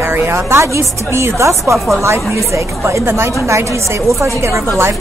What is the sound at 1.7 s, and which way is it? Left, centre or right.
Speech, centre.